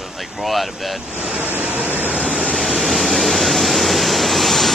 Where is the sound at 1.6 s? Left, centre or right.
Right.